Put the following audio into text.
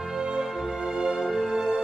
(no speech)